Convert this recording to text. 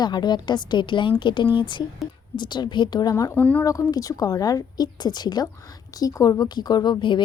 আরও একটা straight line কেটে নিয়েছি, যেটার ভেতর আমার অন্যরকম কিছু করার ইচ্ছে ছিল। কি করব কি করব ভেবে।